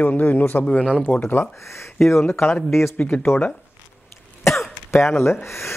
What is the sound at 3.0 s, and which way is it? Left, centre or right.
Speech, left.